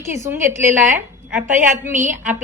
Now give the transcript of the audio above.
खिसून घेतलेला आहे. आता यात मी आपला